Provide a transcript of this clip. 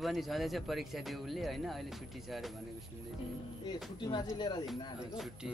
पनि छँदैछ, परीक्षा दियो उसले होइन, अहिले छुट्टी छ अरे भनेको सुन्दैछु। ए, छुट्टीमा चाहिँ लिएर हिँड्न आँटेको? छुट्टी।